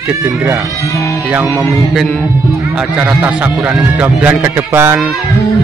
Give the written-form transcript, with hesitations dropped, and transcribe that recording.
Dendra yang memimpin acara tasyakuran. Mudah-mudahan ke depan.